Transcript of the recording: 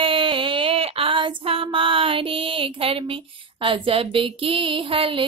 आज हमारे घर में अजब की हल।